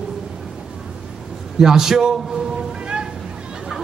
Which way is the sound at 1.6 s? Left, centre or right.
Centre.